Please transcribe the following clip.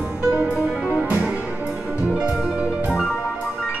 (no speech)